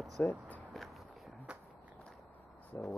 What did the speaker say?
That's it. Okay. So.